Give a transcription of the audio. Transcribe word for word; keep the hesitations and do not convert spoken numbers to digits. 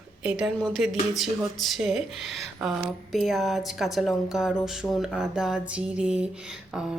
এটার মধ্যে দিয়েছি হচ্ছে পেঁয়াজ, কাঁচা লঙ্কা, রসুন, আদা, জিরে।